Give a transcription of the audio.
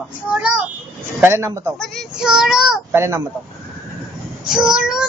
छोड़ो। पहले नाम बताओ। मुझे छोड़ो। पहले नाम बताओ। छोड़ो।